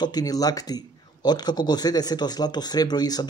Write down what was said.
лакти. Откако го зеде сето злато, сребро и